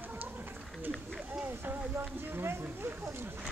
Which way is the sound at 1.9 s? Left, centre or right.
Right.